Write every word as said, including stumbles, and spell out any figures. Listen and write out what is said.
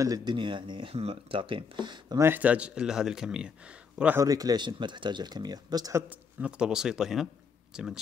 الدنيا يعني تعقيم، فما يحتاج الا هذه الكمية. وراح اوريك ليش انت ما تحتاج الكمية. بس تحط نقطة بسيطة هنا زي ما انت.